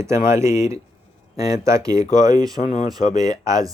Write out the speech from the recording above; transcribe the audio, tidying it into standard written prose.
মালির তাকে কয় শোনো সবে আজ।